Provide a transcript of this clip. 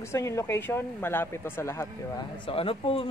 Gusto niyo yung location, malapit to sa lahat, di ba? So ano po